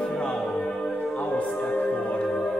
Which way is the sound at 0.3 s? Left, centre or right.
Centre.